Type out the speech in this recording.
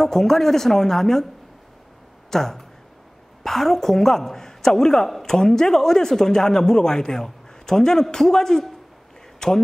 공간이 어디서 나오냐 하면, 자, 바로 공간. 자, 우리가 존재가 어디서 존재하느냐 물어봐야 돼요. 존재는 두 가지.